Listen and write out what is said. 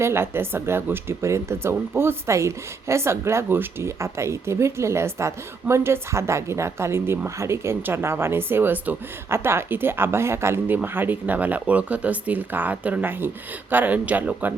आपल्याला त्या सगळ्या गोष्टीपर्यंत जाऊन पोहोचता येईल. ह्या सगळ्या गोष्टी आता इथे भेटलेल्या असतात. म्हणजेच हा दागिना कालिंदी महाडिक यांच्या नावाने सेव असतो. आता इथे आबा ह्या कालिंदी महाडिक नावाला ओळखत असतील का? तर नाही, कारण ज्या लोकांना